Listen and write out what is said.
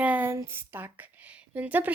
Więc tak. Więc zapraszam.